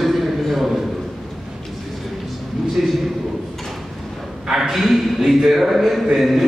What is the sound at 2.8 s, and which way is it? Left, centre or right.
Speech, centre.